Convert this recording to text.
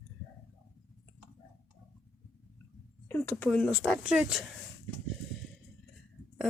I to powinno starczyć.